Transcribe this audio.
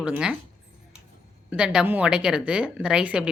விடுங்க. இந்த டம்மு உடைக்கிறது. இந்த ரைஸ் எப்படி.